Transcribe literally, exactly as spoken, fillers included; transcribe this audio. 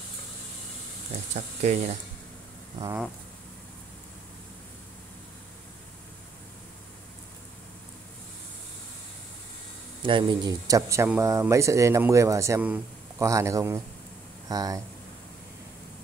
Đây, chắc kê như này. Đó. Đây mình chỉ chập xem mấy sợi dây năm mươi và xem có hàn được không nhé. Hai.